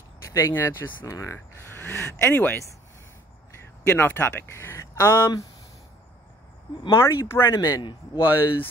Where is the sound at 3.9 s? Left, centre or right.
Left.